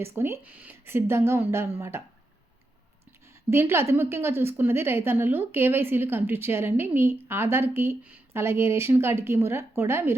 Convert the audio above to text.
చేసుకొని సిద్ధంగా ఉండాలన్నమాట. దీంట్లో అతి ముఖ్యంగా చూసుకున్నది రైతన్నలు కేవైసీలు కంప్లీట్ చేయాలండి. మీ ఆధార్కి అలాగే రేషన్ కార్డుకి కూడా మీరు.